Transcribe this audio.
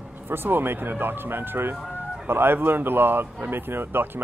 First of all, making a documentary, but I've learned a lot by making a documentary.